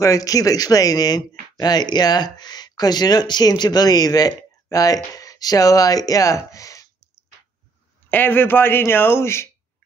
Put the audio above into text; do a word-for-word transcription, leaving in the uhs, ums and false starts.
Going to keep explaining, right, yeah, because you don't seem to believe it, right? So, like, yeah, everybody knows.